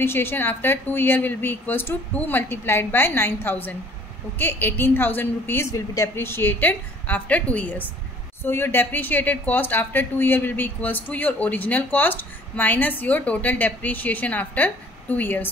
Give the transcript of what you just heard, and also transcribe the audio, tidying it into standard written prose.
Depreciation after 2 year will be equals to 2 multiplied by 9,000. Okay, 18,000 rupees will be depreciated after 2 years. So your depreciated cost after 2 years will be equals to your original cost minus your total depreciation after 2 years.